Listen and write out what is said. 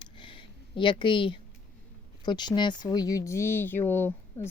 який почне свою дію.